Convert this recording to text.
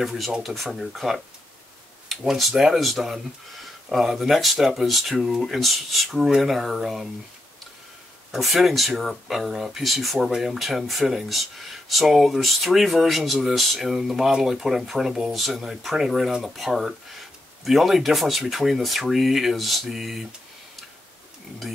Have resulted from your cut. Once that is done, the next step is to screw in our fittings here, our PC4 by M10 fittings. So there's three versions of this in the model I put on Printables, and I printed right on the part. The only difference between the three is the